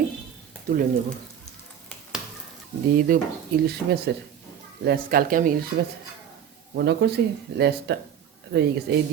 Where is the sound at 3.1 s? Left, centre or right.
Right.